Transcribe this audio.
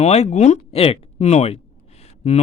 9 গুণ 1 9।